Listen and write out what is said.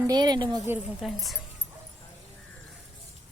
ரெண்டே ரெண்டு மொக்கு இருக்கும் ஃப்ரெண்ட்ஸ்.